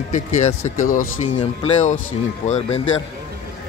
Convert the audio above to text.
Gente que ya se quedó sin empleo, sin poder vender.